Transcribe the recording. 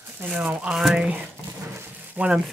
I know when I'm